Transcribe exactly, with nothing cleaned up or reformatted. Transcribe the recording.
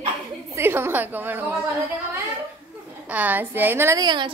Sí, vamos a comer. ¿Cómo cuando te comer? Ah, sí, ahí no le digan a